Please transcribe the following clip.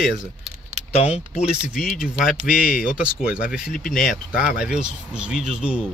Beleza. Então pula esse vídeo, vai ver outras coisas, vai ver Felipe Neto, tá? Vai ver os vídeos do